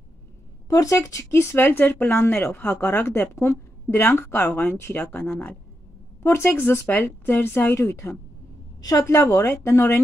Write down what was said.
Փորձեք չկիսվել ձեր պլաններով, հակառակ դեպքում դրանք կարող են չիրականանալ։ Փորձեք զսպել ձեր զայրույթը։ Շատ լավ օր է տնօրենի։